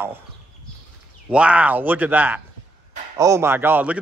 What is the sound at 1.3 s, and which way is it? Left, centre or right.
Speech, centre.